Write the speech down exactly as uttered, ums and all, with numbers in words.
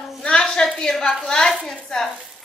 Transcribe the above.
Наша первоклассница.